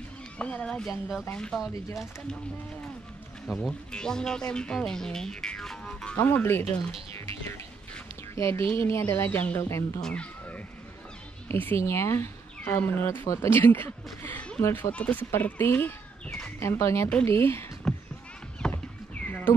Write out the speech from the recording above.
Ini adalah Jungle Temple, dijelaskan dong, Bel. Kamu? Jungle Temple ini. Kamu beli itu. Jadi ini adalah Jungle Temple. Isinya kalau menurut foto jungle, menurut foto tuh seperti templenya tuh di.